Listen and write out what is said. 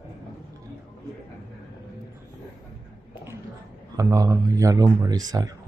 Qhov no yog lub npaum li xav.